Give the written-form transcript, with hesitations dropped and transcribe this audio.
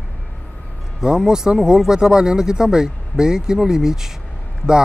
Vamos mostrando o rolo que vai trabalhando aqui também, bem aqui no limite da